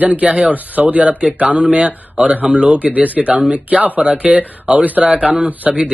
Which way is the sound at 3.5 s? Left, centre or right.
Right.